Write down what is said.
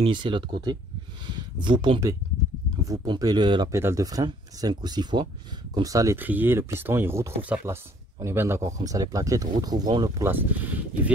Finissez l'autre côté. Vous pompez. Vous pompez la pédale de frein 5 ou 6 fois. Comme ça, l'étrier, le piston, il retrouve sa place. On est bien d'accord. Comme ça, les plaquettes retrouveront leur place. Et